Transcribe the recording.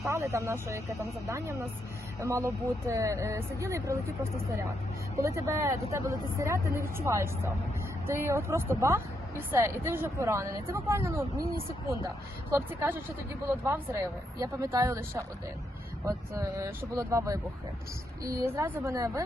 Чекали там наше, яке там завдання в нас мало бути. Сиділи і прилетів просто снаряд. Коли до тебе летить снаряд, ти не відчуваєш цього. Ти от просто бах, і все, і ти вже поранений. Це буквально, ну, міні-секунда. Хлопці кажуть, що тоді було два взриви. Я пам'ятаю лише один. От що було два вибухи. І зразу мене